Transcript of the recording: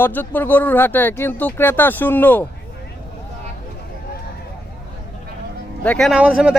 হযরতপুর গরুর হাটে কিন্তু ক্রেতা শূন্য। দেখেন আমাদের সামনে।